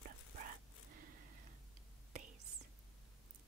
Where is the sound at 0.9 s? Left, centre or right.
Right.